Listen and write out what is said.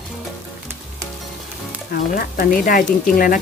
เอาละตอนนี้ได้จริงๆแล้วนะ